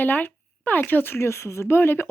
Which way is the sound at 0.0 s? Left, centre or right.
Left.